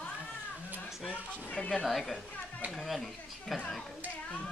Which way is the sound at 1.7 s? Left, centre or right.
Centre.